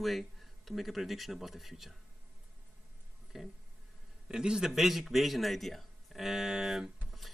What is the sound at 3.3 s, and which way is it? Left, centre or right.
A man's voice, centre.